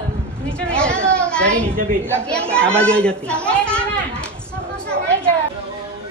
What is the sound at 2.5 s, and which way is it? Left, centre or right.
A child's voice, centre.